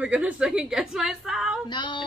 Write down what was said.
We're gonna second guess myself. No.